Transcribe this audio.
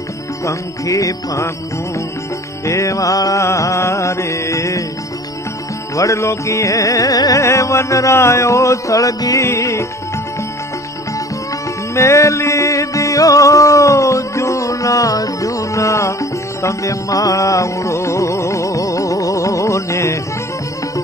પંખી પાંખું એવા રે. વડલો કીએ વનરાયો સળગી મેલી દિયો જૂના જૂના તમે માળા ઉડો ને.